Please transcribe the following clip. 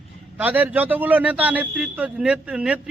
তাদের যতগুলো নেতা নেতৃত্ব।